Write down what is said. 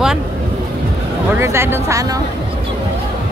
One. Order tayo dun sa ano.